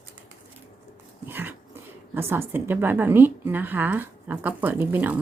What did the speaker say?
นี่ค่ะ เราสอดเสร็จเรียบร้อยแบบนี้นะคะแล้วก็เปิดริบบิ้นออก